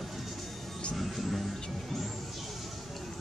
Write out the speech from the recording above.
30 ម៉ឺនចូល។